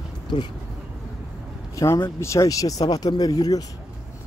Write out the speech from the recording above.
Dur. Kamil, bir çay içeceğiz. Sabahtan beri yürüyoruz.